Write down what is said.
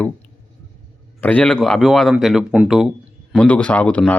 ప్రజలకు అభివాదం తెలుపుకుంటూ ముందుకు సాగుతున్నారు.